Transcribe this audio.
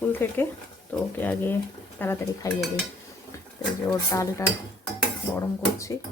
School থেকে, তো ওকে আগে তাড়াতাড়ি খাইয়ে দিই। তো এই যে ওর ডালটা গরম করছি।